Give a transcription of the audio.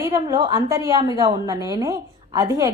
శరీరంలో అంతర్యామిగా ఉన్న నేనే.